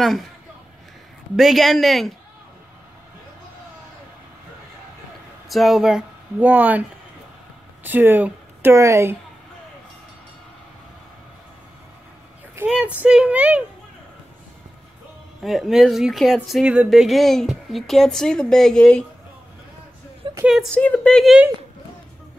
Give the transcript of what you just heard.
Big ending. It's over. 1, 2, 3. You can't see me. Miz, you can't see the Big E. You can't see the Big E. You can't see the Big E.